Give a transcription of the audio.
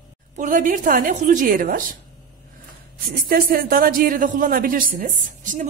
Burada bir tane kuzu ciğeri var. Siz isterseniz dana ciğeri de kullanabilirsiniz. Şimdi